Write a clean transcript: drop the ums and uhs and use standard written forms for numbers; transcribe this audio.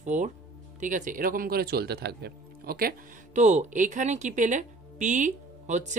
4, ঠিক আছে, এরকম করে চলতে থাকবে। ওকে, তো এইখানে কি পেলে? পি হচ্ছে।